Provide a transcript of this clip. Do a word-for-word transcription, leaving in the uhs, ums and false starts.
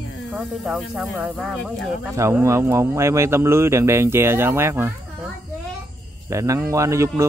Có cái đồ xong rồi ba mới về tắm. Ông ông ông em mấy tấm lưới đèn đèn chè cho nó mát mà. Để nắng quá nó rút nước.